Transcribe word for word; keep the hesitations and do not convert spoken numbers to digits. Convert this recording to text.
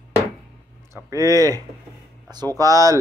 Kape. Asukal.